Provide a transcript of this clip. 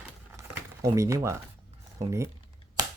โอ้มีนี่หว่า ตรงนี้